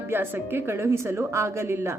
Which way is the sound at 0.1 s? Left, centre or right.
Right.